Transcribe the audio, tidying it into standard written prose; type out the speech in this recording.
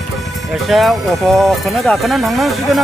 एसे अट'खौनो गाखोनानै थांनांसिगोन।